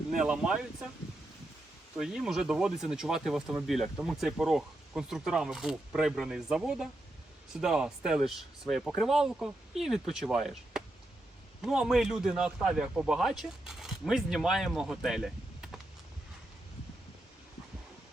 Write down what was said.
Не ламаються, то їм вже доводиться ночувати в автомобілях. Тому цей порог конструкторами був прибраний з завода. Сюди стелиш своє покривалко і відпочиваєш. Ну а ми, люди на Октавіях побагаче, ми знімаємо готелі.